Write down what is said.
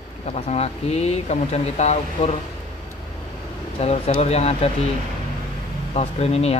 Kita pasang lagi, kemudian kita ukur jalur-jalur yang ada di touchscreen ini ya.